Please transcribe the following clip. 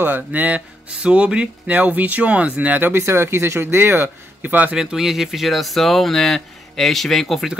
Né, sobre, né, o 2011, né? Até observar aqui, C D, que fala se ventoinhas de refrigeração, né, estiver em conflito.